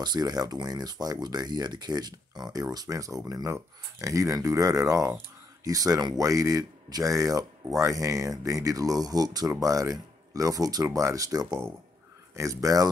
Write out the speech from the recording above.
Garcia to have to win this fight was that he had to catch Errol Spence opening up. And he didn't do that at all. He sat and waited, jab, right hand. Then he did a little hook to the body, left hook to the body, step over. And it's